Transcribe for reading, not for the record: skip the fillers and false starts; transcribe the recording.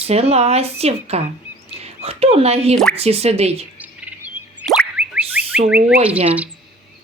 Це ластівка. Хто на гілці сидить? Соя.